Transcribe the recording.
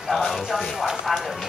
就可以將啲淮山就。